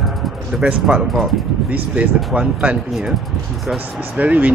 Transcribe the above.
The best part about this place, the Kuantan punya, because it's very windy.